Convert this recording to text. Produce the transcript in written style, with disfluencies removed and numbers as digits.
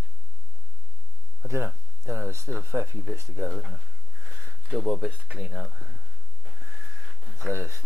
I don't know. There's still a fair few bits to go, isn't there? Still more bits to clean up. So there's